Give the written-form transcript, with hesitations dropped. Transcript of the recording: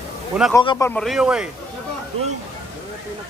Una coca para el morrillo, güey. ¿Tú?